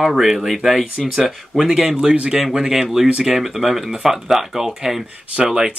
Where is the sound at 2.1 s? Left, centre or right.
Right.